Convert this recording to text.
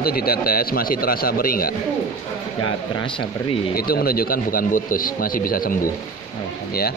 Itu ditetes masih terasa perih nggak? Ya terasa perih. Itu menunjukkan bukan putus, masih bisa sembuh. Ya.